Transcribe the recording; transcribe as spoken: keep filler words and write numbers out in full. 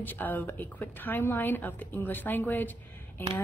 Of a quick timeline of the English language and